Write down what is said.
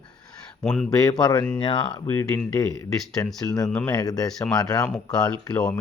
മുൻപേ പറഞ്ഞ വീടിന്റെ ഡിസ്റ്റൻസിൽ നിന്നും ഏകദേശം 0.75 കിലോമീറ്റർ.